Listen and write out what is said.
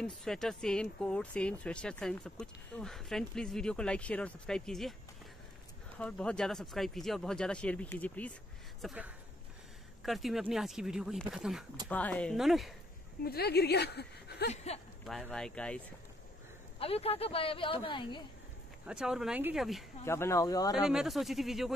Sweater same, coat same, sweatshirt same, सब कुछ। तो friends please video को लाइक, शेयर और सब्सक्राइब कीजिए, और बहुत ज़्यादा सब्सक्राइब कीजिए और बहुत ज़्यादा शेयर भी कीजिए प्लीज़। सब्सक्राइब करती हूँ मैं अपनी आज की वीडियो को यहीं पे ख़त्म। Bye. No no, मुझे लगा गिर गया। Bye bye guys. अभी कहाँ का बाय, अभी और बनाएंगे। अच्छा और बनाएंगे क्या अभी? क्या बनाओगे और? चलिए, मैं तो सोची थी वीडियो को।